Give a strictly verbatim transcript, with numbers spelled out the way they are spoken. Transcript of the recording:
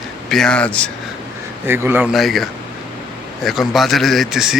পেঁয়াজ এগুলাও নাইগা। এখন বাজারে যাইতেছি।